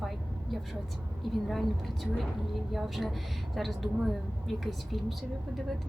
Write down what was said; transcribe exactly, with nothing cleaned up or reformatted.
Я в шоці. І він реально працює, і я вже зараз думаю якийсь фільм собі подивитися.